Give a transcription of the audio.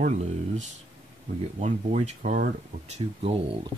Or lose, we get 1 voyage card or 2 gold.